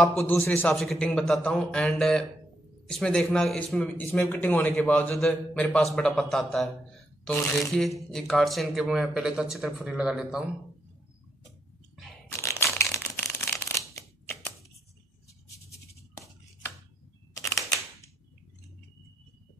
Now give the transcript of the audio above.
आपको दूसरे हिसाब से कटिंग बताता हूँ। एंड इसमें देखना, इसमें कटिंग होने के बावजूद मेरे पास बड़ा पत्ता आता है। तो देखिए ये कार्ड से इनके मैं पहले तो अच्छी तरह फुरी लगा लेता हूँ।